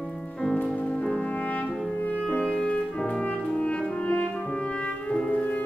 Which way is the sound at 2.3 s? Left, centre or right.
Left.